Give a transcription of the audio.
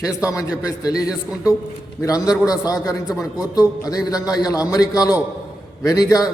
చేస్తామని చెప్పేసి తెలియజేసుకుంటూ మీరు అందరూ కూడా సహకరించమని కోరుతూ, అదేవిధంగా ఇవాళ అమెరికాలో.